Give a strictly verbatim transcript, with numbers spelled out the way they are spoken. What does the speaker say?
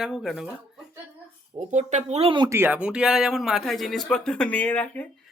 রাখো কেন গো? ওপরটা পুরো মুটিয়া, মুটিয়ারা যেমন মাথায় জিনিসপত্র নিয়ে রাখে।